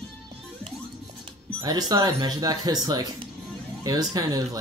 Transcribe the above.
I just thought I'd measure that because, like, it was kind of,